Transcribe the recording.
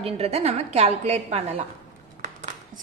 அப்படின்றத நம்ம கால்குலேட் பண்ணலாம்.